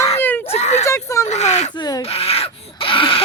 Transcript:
İnanmıyorum, çıkmayacak sandım artık.